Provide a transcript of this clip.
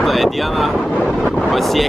Dieną.